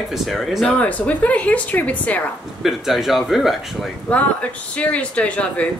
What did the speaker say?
For Sarah, is it? No, so we've got a history with Sarah. A bit of deja vu, actually. Well, it's serious deja vu.